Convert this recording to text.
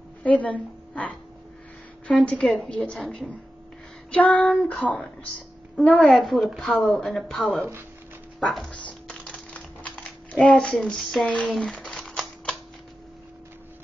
Raven. Ah. Trying to get the attention. John Collins. No way I pulled Apollo in Apollo box. That's insane.